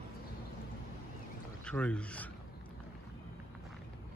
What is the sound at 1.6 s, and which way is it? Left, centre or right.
Speech, centre.